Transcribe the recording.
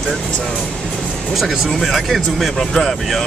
So I wish I could zoom in. I can't zoom in, but I'm driving, y'all.